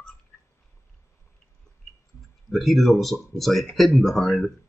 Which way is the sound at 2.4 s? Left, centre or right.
Centre.